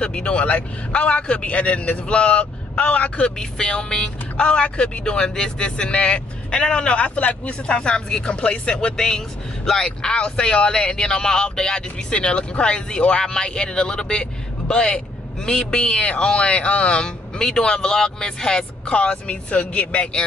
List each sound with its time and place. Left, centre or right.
0.0 s a man's voice: left